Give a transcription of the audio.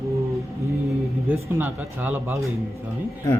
ఇది వేసుకున్నాక చాలా బాగా అయింది స్వామి.